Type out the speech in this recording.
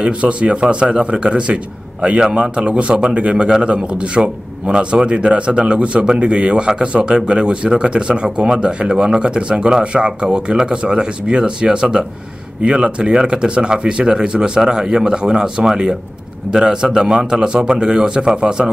Ipsos iyo Farsight Africa Research ayaa maanta lagu soo bandhigay magaalada Muqdisho. Munaasabadii daraasadan lagu soo bandhigayay waxaa ka soo qayb galay wasiiro ka tirsan xukuumadda, xildhibaano ka tirsan golaha shacabka, wakiilo ka socda xisbiyada siyaasadda iyo la taliyaal ka tirsan xafiisyada ra-iisul wasaaraha iyo madaxweynaha Soomaaliya. Daraasadda maanta lasoo bandhigay oo si faahfaahsan.